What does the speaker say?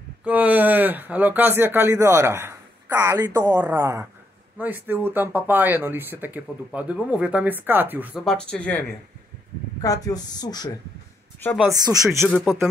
Alokazja Kalidora. Kalidora! No i z tyłu tam papaje, no liście takie podupady, bo mówię, tam jest kat już, zobaczcie ziemię. Kat już suszy. Trzeba suszyć, żeby potem